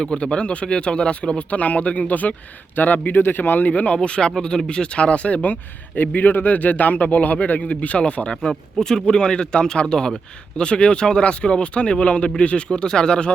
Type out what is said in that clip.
করতে পারেন। দর্শক, এই হচ্ছে আমাদের আজকের অবস্থান। আমাদের কিন্তু দর্শক যারা ভিডিও দেখে মাল নেবেন অবশ্যই আপনাদের জন্য বিশেষ ছাড় আছে এবং এই ভিডিওটাতে যে দামটা বলা হবে এটা কিন্তু বিশাল অফার, আপনার প্রচুর পরিমাণে এটার দাম ছাড় দেওয়া হবে। দর্শক, এই হচ্ছে আমাদের আজকের অবস্থান, এই বলে আমাদের ভিডিও শেষ করতেছে। আর যারা